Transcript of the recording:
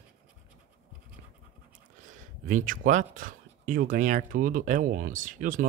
24 e o ganhar tudo é o 11. E os